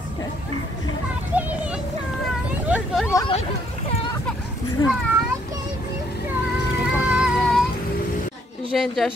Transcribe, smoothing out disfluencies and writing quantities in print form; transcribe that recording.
Gente, já